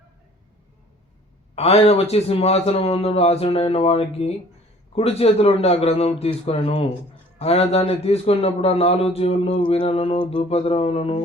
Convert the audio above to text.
ఆయన వచ్చి సింహాసనమందు ఆసీనుడైన వానికి కుడి చేతిలో ఉండి ఆ గ్రంథం తీసుకొనెను. ఆయన దాన్ని తీసుకున్నప్పుడు ఆ నాలుగు జీవులను వీణలను ధూపద్రవ్యములను.